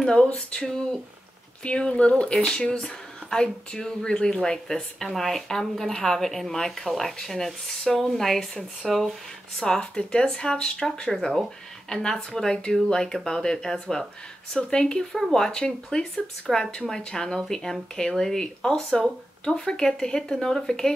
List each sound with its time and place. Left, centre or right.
0.0 s speech: centre